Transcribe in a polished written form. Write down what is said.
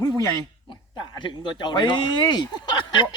ผู้ใหญ่ ตาถึงตัวเจ้า ไป เลยเนาะ